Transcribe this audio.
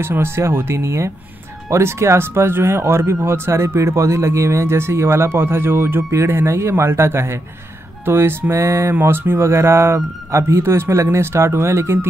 समस्या होती नहीं है। और इसके आसपास जो है और भी बहुत सारे पेड़ पौधे लगे हुए हैं, जैसे ये वाला पौधा जो पेड़ है ना, ये माल्टा का है। तो इसमें मौसमी वगैरह अभी तो इसमें लगने स्टार्ट हुए हैं, लेकिन।